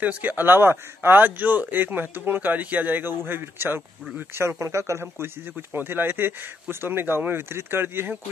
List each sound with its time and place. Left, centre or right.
0.0 s speech: right